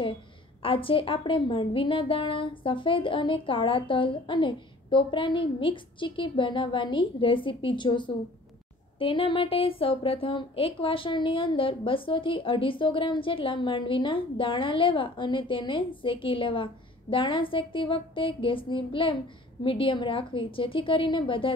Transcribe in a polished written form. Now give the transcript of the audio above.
આજે આપણે માંડવીના દાણા, સફેદ અને કાળા તલ અને ટોપરાની મિક્સ ચીકી બનાવવાની રેસીપી જોશું. તેના માટે સૌપ્રથમ એક વાસણની અંદર 200થી 250 ગ્રામ જેટલા માંડવીના દાણા લેવા અને તેને શેકી લેવા. દાણા શેકતી વખતે ગેસની ફ્લેમ મીડિયમ રાખવી, જેથી કરીને બધા